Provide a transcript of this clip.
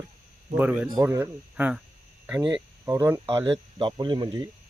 Borewell. Borewell. आणि करून आले दापोलीमध्ये.